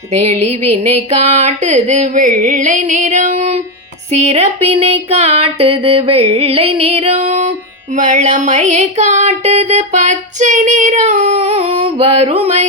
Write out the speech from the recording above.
தெளிவினை காட்டுது வெள்ளை நிறம், சிறப்பினை காட்டுது வெள்ளை நிறம், வளமையை காட்டுது பச்சை நிறம், வறுமை.